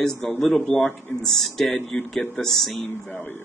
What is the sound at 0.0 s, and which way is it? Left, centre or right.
Speech, centre.